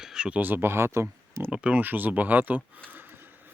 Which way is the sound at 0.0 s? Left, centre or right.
Centre.